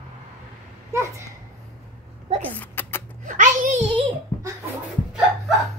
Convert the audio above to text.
Yes. Look at him.